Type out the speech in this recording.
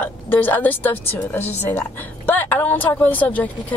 There's other stuff to it, let's just say that. But I don't want to talk about the subject because